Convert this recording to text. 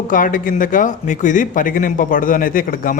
Card కిందగా మీకు ఇది పరిగణింపబడదు అని అయితే ఇక్కడ.